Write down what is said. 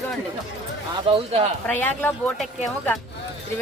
ప్రయాగ్లో boat ఎక్కాము.